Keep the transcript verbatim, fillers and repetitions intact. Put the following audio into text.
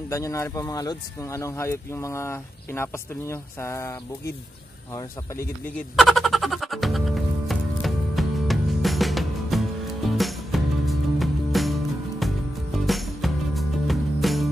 Tandaan nyo na rin po mga lods kung anong hayop yung mga pinapastol nyo sa bukid or sa paligid-ligid.